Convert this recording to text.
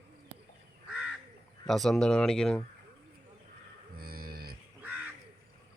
ദാസ് എന്താണ് കാണിക്കണത്?